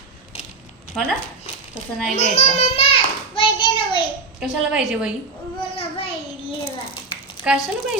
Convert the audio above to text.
हो ना, तसं नाही लिहायचं. कशाला पाहिजे वही? कशाला पाहिजे?